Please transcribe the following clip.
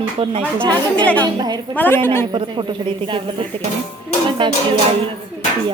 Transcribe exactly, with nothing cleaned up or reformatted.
मी पण नाही, सगळ्यांनी आम्ही परत फोटोशूट इथे घेतलं प्रत्येकाने, काकी, आई, सिया.